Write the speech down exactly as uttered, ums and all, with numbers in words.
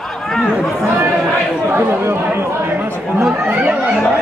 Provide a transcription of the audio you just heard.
Yo lo veo más. No.